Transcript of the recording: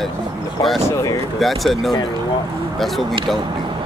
The part's still here. That's a no-no. That's what we don't do.